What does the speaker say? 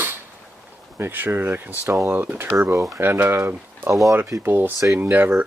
Make sure that I can stall out the turbo. And a lot of people say never